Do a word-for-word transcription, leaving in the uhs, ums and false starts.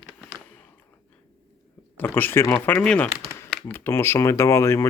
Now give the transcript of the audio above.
Також фірма Фарміна, тому що ми давали йому.